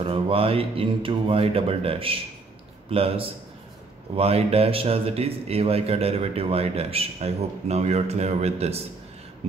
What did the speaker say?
Y into y double dash plus y dash as it is, ay का derivative y dash. I hope now you are clear with this.